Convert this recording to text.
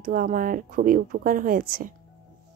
আমার খুবই উপকার হয়েছে।